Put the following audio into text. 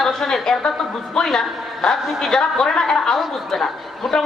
জেনারেশনের এরা তো বুঝবোই না, রাজনীতি যারা করে না এরা আরো বুঝবে না। মোটামুটি।